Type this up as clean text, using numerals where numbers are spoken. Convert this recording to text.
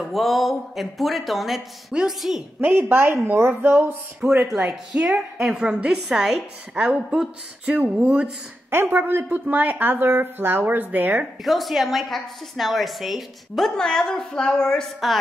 Wall and put it on it. We'll see. Maybe buy more of those. Put it like here. And from this side, I will put two woods and probably put my other flowers there. Because yeah, my cactuses now are saved. But my other flowers are